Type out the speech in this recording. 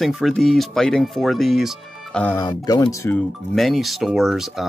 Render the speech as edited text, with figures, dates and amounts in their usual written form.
For these, fighting for these, going to many stores.